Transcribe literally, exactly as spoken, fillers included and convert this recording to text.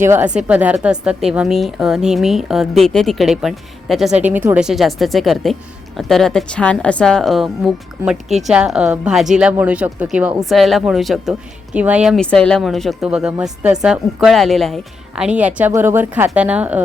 जेव्हा असे पदार्थ असतात तेव्हा मी अ, नेहमी अ, देते तिकडे पण, त्याच्यासाठी मी थोडेसे जास्तचे करते. तर आता छान असा अ, मूग मटकीच्या अ, भाजीला म्हणू शकतो किंवा उसळला म्हणू शकतो किंवा या मिसळला म्हणू शकतो. बघा, मस्त असा उकळ आलेला आहे आणि याच्याबरोबर खाताना.